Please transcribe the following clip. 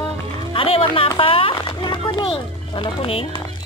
Adek warna apa? Warna kuning. Warna kuning.